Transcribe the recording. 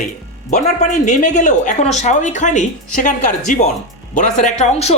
বন্যার পানি নেমে গেলেও এখনো স্বাভাবিক হয়নি সেখানকার জীবন। বোনাসের একটা অংশ।